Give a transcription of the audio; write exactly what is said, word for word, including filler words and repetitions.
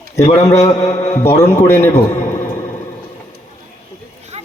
এবার আমরা বরণ করে নেব।